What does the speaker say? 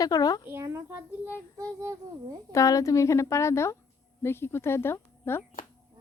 করো। তাহলে তুমি এখানে পাড়া দাও, দেখি কোথায় দাও, দাও।